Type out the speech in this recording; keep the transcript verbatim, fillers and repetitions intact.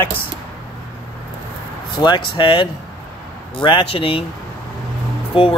Flex head, ratcheting forward.